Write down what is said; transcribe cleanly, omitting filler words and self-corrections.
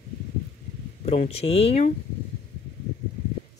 Prontinho.